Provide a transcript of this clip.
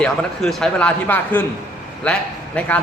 สียมันก็คือใช้เวลาที่มากขึ้น และในการ